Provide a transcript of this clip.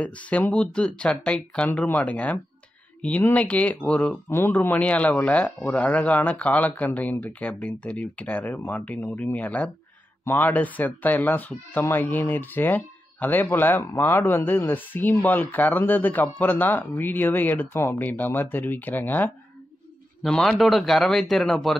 செம்பூத்து சட்டை கன்று மாடுங்க. இன்றைக்கி ஒரு 3 மணி அளவில் ஒரு அழகான காலக்கன்று இருக்கு அப்படின்னு தெரிவிக்கிறாரு மாட்டின் உரிமையாளர். மாடு செத்த எல்லாம் சுத்தமாக ஈனிருச்சு. அதே போல் மாடு வந்து இந்த சீம்பால் கறந்ததுக்கு அப்புறம் தான் வீடியோவே எடுத்தோம் அப்படின்ற மாதிரி தெரிவிக்கிறாங்க. இந்த மாட்டோட கறவை திறனை பொறுத்த.